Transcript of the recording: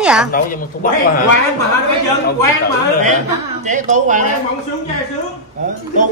Vậy? Nấu cho mình thuốc bắc quá hả? Quan mà, cái dân quan mà. Chế tú quan. Quan mà sướng nha sướng.